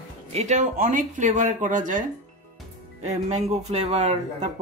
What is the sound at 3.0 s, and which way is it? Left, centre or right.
Speech, right.